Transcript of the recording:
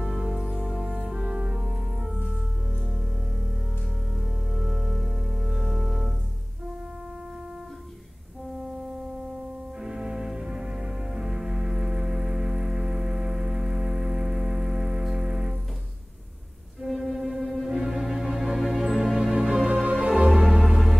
(no speech)